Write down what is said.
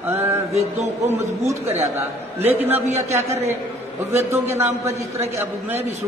वेदों को मजबूत कराया था, लेकिन अब यह क्या कर रहे हैं वेदों के नाम पर जिस तरह के अब मैं भी।